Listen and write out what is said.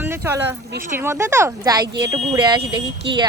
চলো বৃষ্টির মধ্যে তো যাই, গিয়ে একটু ঘুরে আসি, দেখি কি।